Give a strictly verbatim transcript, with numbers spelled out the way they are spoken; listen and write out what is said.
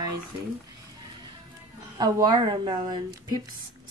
A watermelon Peeps.